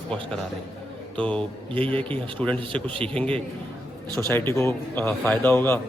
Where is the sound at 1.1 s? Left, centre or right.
Centre.